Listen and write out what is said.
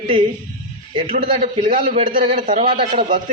ఎట్లుంటుందంటే పిల్లగాళ్ళు పెడతారు కానీ తర్వాత అక్కడ భక్తి.